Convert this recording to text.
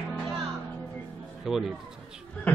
Qué bonito, chacho.